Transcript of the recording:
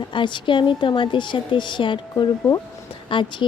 আজকে আমি তোমাদের সাথে শেয়ার করব আজকে।